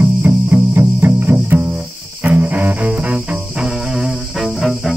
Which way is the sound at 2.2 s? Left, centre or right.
Right.